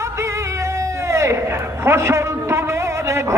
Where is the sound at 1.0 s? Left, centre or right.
Right.